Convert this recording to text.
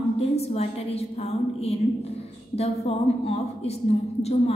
Mountains water is found in the form of snow. जो।